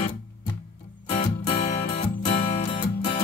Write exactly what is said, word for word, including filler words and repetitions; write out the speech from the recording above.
(no speech)